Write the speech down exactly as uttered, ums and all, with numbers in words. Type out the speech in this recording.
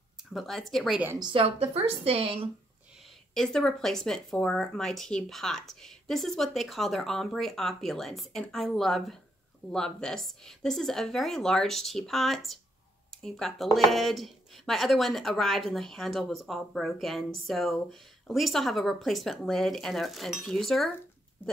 But let's get right in. So the first thing is the replacement for my teapot. This is what they call their Ombre Opulence, and I love, love this. This is a very large teapot. You've got the lid. My other one arrived and the handle was all broken, so at least I'll have a replacement lid and an infuser.